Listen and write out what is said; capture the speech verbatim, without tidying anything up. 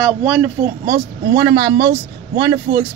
Wonderful, most one of my most wonderful.